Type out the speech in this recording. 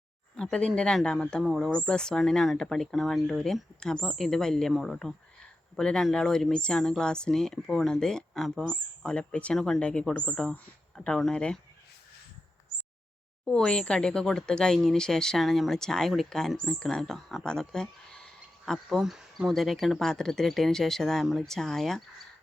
അപ്പോൾ ഇതിന്റെ രണ്ടാമത്തെ മോള്, ഓള് +1-നാണ് കേട്ടോ പഠിക്കണ വണ്ടൂർ. അപ്പോൾ ഇത് വലിയ മോള് കേട്ടോ. അപ്പോൾ രണ്ടാളും ഒരുമിച്ചാണ് ക്ലാസ്സിന് പോണത്. അപ്പോൾ ഒലപ്പിച്ചാണ് കൊണ്ടാക്കി കൊടുക്കും കേട്ടോ ടൗൺ വരെ. പോയി കടിയൊക്കെ കൊടുത്ത് കഴിഞ്ഞതിന് ശേഷമാണ് നമ്മൾ ചായ കുടിക്കാൻ നിൽക്കുന്നത് കേട്ടോ. അപ്പോൾ അതൊക്കെ അപ്പം മുതിരയൊക്കെ ഉണ്ട് പാത്രത്തിലിട്ടതിന് ശേഷം നമ്മൾ ചായ.